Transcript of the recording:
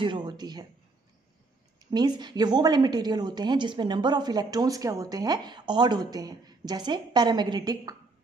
Zero होती है। Means ये वो वाले मटेरियल होते हैं जिसमें number of electrons क्या होते हैं, ऑड होते हैं, जैसे पैरामैग्नेटिक।